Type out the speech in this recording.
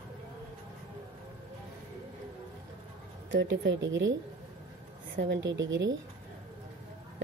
35 degree, 70 degree.